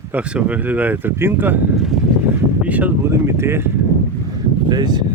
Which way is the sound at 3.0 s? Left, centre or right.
Right.